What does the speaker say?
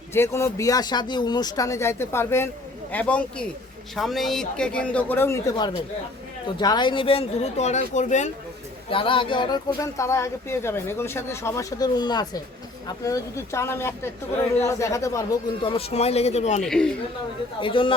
যে কোনো বিয়া শাদী অনুষ্ঠানে যাইতে পারবেন এবং কি সামনে ঈদকে কেন্দ্র করেও নিতে পারবেন। তো যারাই নেবেন দ্রুত অর্ডার করবেন, যারা আগে অর্ডার করবেন তারা আগে পেয়ে যাবেন। এগুলোর সাথে সবার সাথে রুন্না আছে। আপনারা যদি চান আমি একটা একটা করে রুন্না দেখাতে পারবো, কিন্তু আমার সময় লেগে যাবে অনেক, এই জন্য।